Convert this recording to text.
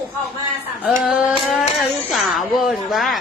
เข้ามา เออ ลูกสาวเวิร์นว่า